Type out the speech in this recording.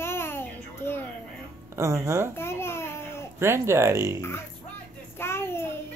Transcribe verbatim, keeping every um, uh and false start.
Uh-huh. Granddaddy. Daddy.